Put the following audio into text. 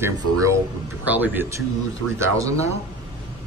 Came for real, would probably be at 2,000-3,000 now.